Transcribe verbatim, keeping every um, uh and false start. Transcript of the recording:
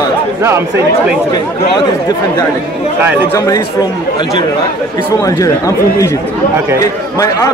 No, I'm saying explain to me. Croat is different dialect. Dialect. For example, he's from Algeria, right? He's from Algeria. I'm from Egypt. Okay. My Arabic.